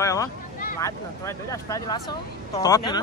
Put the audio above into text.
Lá? Lá, não, tu é doido, as praias de lá são top, né?